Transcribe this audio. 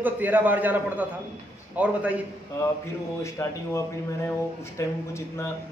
को 13 बार जाना पड़ता था। और बताइए। फिर वो स्टार्टिंग हुआ, फिर मैंने वो उस टाइम कुछ इतना।